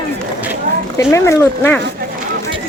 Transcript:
เห็นไหมมันหลุดน่ะ